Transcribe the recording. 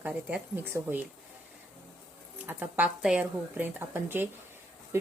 त्यात मिक्स होईल. आता पाक तयार होईपर्यंत आपण जे